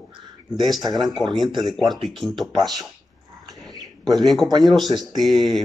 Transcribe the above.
de esta gran corriente de cuarto y quinto paso. Pues bien, compañeros,